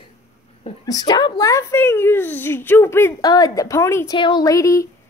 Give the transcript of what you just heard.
Stop laughing, you stupid ponytail lady.